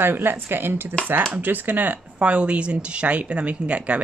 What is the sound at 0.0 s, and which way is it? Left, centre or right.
Speech, right.